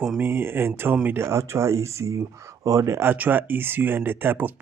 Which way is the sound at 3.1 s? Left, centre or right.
Right.